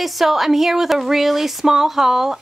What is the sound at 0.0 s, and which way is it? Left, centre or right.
Speech, centre.